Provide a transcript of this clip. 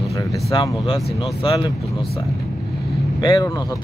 Nos regresamos, ¿verdad? Si no salen, pues no salen. Pero nosotros